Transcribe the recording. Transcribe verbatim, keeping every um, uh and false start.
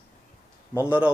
Malları.